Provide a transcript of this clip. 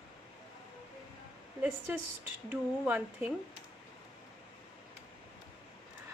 Let's just do one thing.